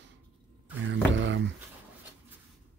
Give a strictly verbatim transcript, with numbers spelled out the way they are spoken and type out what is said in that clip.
And um,